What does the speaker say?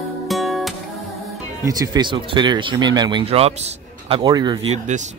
YouTube, Facebook, Twitter, it's your main man WingDrops. I've already reviewed this.